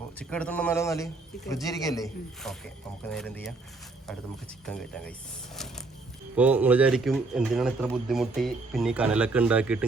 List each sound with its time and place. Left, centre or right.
0.2 s a man's voice: centre
4.6 s speech: centre
6.3 s speech: centre